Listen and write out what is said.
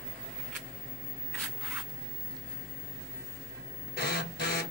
(no speech)